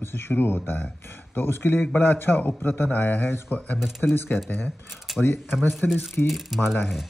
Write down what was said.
से शुरू होता है। तो उसके लिए एक बड़ा अच्छा उपरतन आया है, इसको एमेस्थेलिस कहते हैं और ये एमेस्थेलिस की माला है।